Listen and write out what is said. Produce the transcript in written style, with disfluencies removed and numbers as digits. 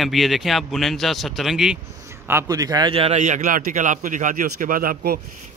अब ये देखें आप, बोनांज़ा सतरंगी आपको दिखाया जा रहा है। ये अगला आर्टिकल आपको दिखा दिया, उसके बाद आपको।